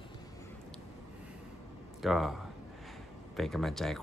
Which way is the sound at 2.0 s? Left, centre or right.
Centre.